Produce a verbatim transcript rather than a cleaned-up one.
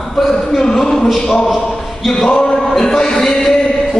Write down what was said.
Apunhalou nas costas. E agora ele vai ver.